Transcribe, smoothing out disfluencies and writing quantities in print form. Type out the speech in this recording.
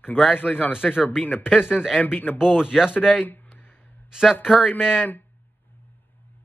Congratulations on the Sixers beating the Pistons and beating the Bulls yesterday. Seth Curry, man.